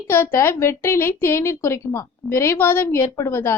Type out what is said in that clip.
வீக்கத்தை வெற்றிலை தேநீர் குறைக்குமா. விரைவாதம் ஏற்படுவதால்.